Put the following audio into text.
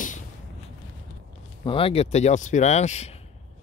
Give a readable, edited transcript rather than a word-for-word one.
Na, megjött egy aspiráns.